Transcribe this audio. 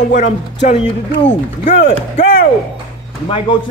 What I'm telling you to do. Good. Go. You might go to